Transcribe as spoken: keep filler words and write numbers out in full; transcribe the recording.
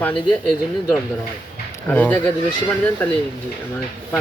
পানি দিয়ে এই জন্যই দরদর হয়। আর যদি এক গাদি বেশি পানি দেন তাহলে মানে।